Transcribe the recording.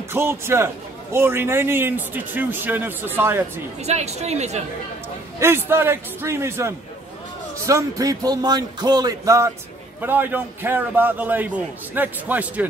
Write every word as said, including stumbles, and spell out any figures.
Culture or in any institution of society. Is that extremism? Is that extremism? Some people might call it that, but I don't care about the labels. Next question.